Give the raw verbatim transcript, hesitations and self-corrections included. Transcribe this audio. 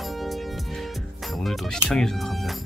네. 오늘도 시청해주셔서 감사드립니다.